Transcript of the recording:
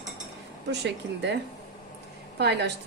Bu şekilde paylaştım.